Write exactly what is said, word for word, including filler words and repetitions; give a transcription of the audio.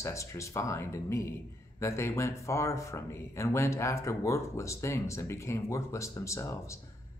Ancestors find in me, that they went far from me and went after worthless things and became worthless themselves?